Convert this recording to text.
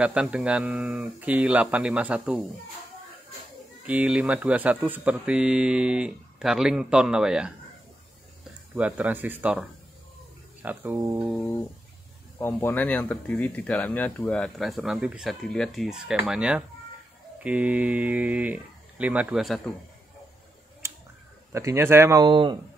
Dengan Q851. Q521 seperti Darlington apa ya, dua transistor, satu komponen yang terdiri di dalamnya dua transistor. Nanti bisa dilihat di skemanya Q521. Tadinya saya mau